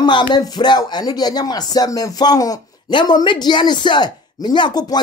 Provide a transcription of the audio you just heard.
Maame mfrɛ wo, ɛno deɛ ɛnyɛ m'asɛm, memfa ho. Na mmom me deɛ ne sɛ, me Nyankopɔn.